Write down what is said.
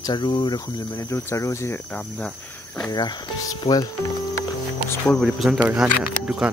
ꯆꯔꯨꯗ ꯈꯨꯝꯖꯤꯟꯕꯅꯦ꯫ ꯑꯗꯨ ꯆꯔꯨꯁꯤ ꯌꯥꯝꯅ ꯀꯔꯤꯔꯥ, ꯁ꯭ꯄꯣꯏꯜꯕꯨꯗꯤ ꯐꯖꯅ ꯇꯧꯔꯦ ꯍꯥꯟꯅ ꯗꯨꯀꯥꯟ꯫